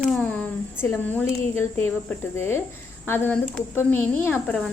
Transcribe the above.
சில மூலிகைகள் தேவைப்பட்டது. அது வந்து குப்பைமேனி, அப்புறம்.